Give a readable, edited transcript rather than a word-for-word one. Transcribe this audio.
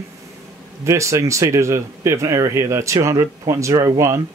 This, you can see there's a bit of an error here though, 200.01.